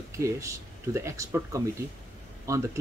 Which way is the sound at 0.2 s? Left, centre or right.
Centre.